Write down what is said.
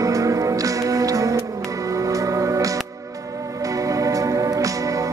(no speech)